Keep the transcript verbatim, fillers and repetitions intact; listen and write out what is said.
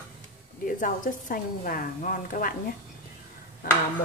Đĩa rau rất xanh và ngon các bạn nhé. À, một.